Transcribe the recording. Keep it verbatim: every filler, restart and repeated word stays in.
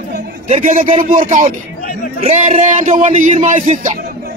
Terkeke ken Bor County. Re re anto wani yin my sister.